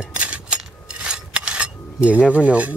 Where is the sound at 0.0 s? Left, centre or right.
Centre.